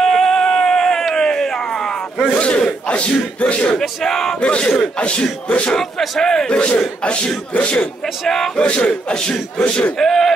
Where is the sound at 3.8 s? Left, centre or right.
Centre.